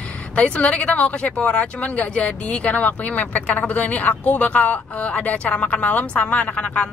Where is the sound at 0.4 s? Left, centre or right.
Left.